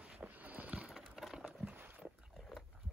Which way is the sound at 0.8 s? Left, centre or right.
Centre.